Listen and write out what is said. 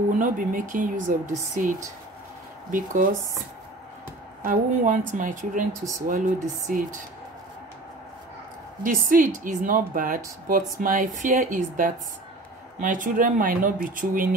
Will not be making use of the seed because I won't want my children to swallow the seed. The seed is not bad, but my fear is that my children might not be chewing.